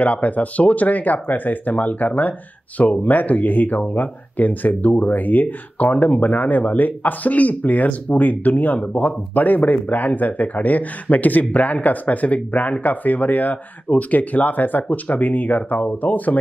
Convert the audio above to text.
अगर आप ऐसा सोच रहे हैं कि आपको ऐसा इस्तेमाल करना है, सो मैं तो यही कहूंगा कि इनसे दूर रहिए। कॉन्डम बनाने वाले असली प्लेयर्स पूरी दुनिया में बहुत बड़े बड़े ब्रांड्स ऐसे खड़े हैं। मैं किसी ब्रांड का, स्पेसिफिक ब्रांड का फेवर या उसके खिलाफ ऐसा कुछ कभी नहीं करता होता हूँ। सो मैं